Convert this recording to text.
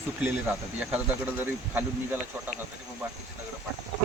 सुटलेले राहतात. एखादा दगड जरी खालून निघाला छोटासा तरी मग बाकीचे दगड पाडतात.